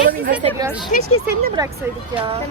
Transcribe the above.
Tekrar. Keşke seni de bıraksaydık ya.